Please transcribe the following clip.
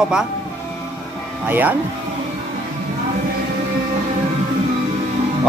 Tropa. Ayan.